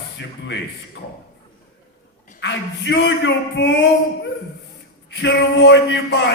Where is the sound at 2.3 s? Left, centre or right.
Left.